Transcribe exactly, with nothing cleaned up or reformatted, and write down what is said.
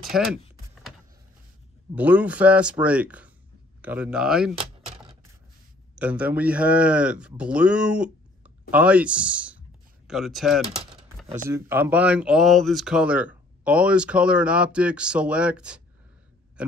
ten. Blue Fast Break. Got a nine. And then we have Blue Ice. Got a ten. As you, I'm buying all this color. All this color and Optic Select. And